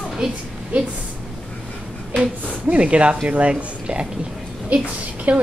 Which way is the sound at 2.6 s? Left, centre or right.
Right.